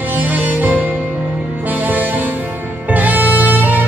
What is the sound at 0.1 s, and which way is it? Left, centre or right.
Music, right.